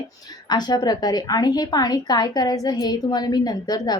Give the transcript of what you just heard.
अशा प्रकारे. आणि हे पाणी काय करायचं हे तुम्हाला मी नंतर दाखवते.